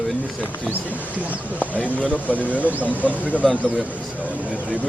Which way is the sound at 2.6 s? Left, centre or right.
Right.